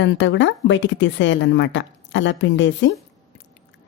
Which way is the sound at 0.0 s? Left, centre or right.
Left.